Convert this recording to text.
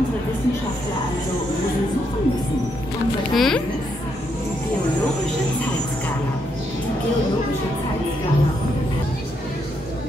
Unsere Wissenschaftler also, wo sie suchen müssen. Unser Geheimnis? Die geologische Zeitskala. Die geologische Zeitskala.